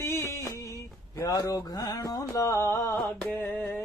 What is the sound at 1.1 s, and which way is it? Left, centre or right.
Speech, left.